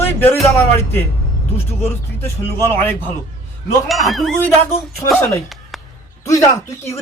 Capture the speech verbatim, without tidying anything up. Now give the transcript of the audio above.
তুই বেরোই যা আমার বাড়িতে। দুষ্টু গরু তুই তো শৈলগল অনেক ভালো লোক, আমার হাঁটুর করে ডাকো, সমস্যা নাই। তুই যা, তুই কি।